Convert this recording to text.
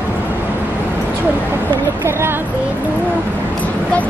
छोरी पतले करावे नू।